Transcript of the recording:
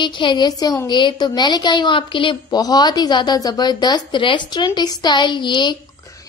खैरियत से होंगे। तो मैं लेकर आई हूँ आपके लिए बहुत ही ज़्यादा ज़बरदस्त रेस्टोरेंट स्टाइल ये।